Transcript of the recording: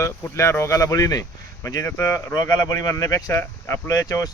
कुठल्या रोगाला बळी नाही. म्हणजे त्याचं रोगाला बळी म्हणण्यापेक्षा आपलं याच्यावर.